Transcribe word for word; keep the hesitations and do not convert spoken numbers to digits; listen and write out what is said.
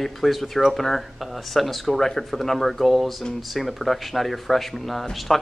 Pleased with your opener, uh, setting a school record for the number of goals and seeing the production out of your freshman. Uh, just talk.